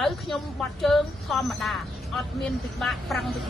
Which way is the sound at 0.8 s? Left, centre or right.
Centre.